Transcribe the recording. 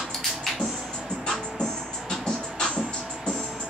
(no speech)